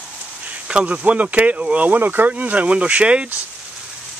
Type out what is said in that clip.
Comes with window curtains and window shades.